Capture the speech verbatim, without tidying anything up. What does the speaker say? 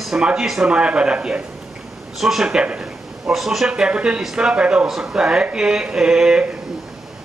समाजी सरमाया पैदा किया जाए, सोशल कैपिटल। और सोशल कैपिटल इस तरह पैदा हो सकता है कि।